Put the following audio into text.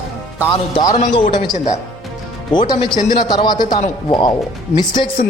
తాను దారుణంగా ఓటమి చెందారు. ఓటమి చెందిన తర్వాతే తాను మిస్టేక్స్.